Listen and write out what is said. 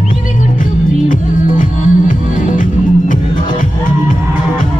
చెవికొట్టు ప్రేమ.